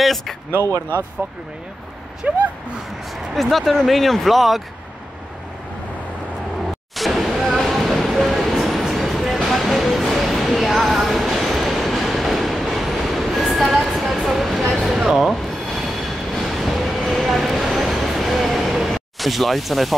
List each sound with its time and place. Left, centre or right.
0.0 s speech: centre
2.2 s speech: right
3.3 s speech: centre
7.0 s a sound: centre
8.6 s music: centre
14.2 s vehicle: centre
15.0 s a sound: centre
16.4 s train: centre